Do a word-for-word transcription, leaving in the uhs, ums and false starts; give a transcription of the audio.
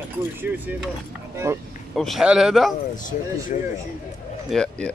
كلشي وسير. وبشحال هذا؟ يا يا.